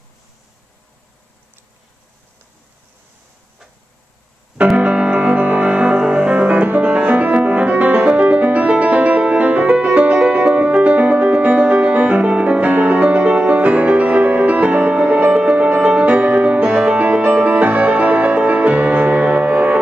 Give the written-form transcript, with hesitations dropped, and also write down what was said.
(no speech)